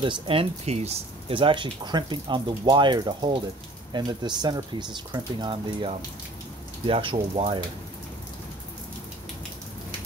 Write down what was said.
This end piece is actually crimping on the wire to hold it, and that the center piece is crimping on the actual wire.